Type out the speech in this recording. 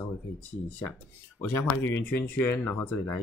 稍微可以记一下。我先画一个圆圈圈，然后这里来。